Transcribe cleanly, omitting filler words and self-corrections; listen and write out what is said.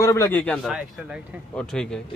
वगैरह भी लगी है क्या अंदर? हाँ, एक्स्ट्रा लाइट है। और ठीक है।